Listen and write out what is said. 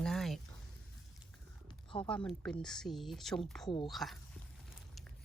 ง่าย เพราะว่ามันเป็นสีชมพูค่ะ